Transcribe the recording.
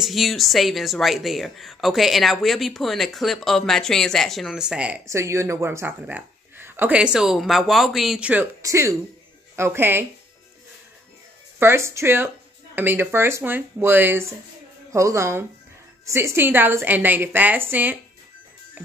Huge savings right there. Okay, and I will be putting a clip of my transaction on the side so you'll know what I'm talking about. Okay, so my Walgreens trip 2, okay. First trip, I mean the first one was, hold on, $16.95.